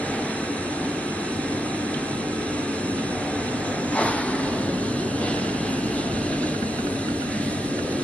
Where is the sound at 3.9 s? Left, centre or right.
Left.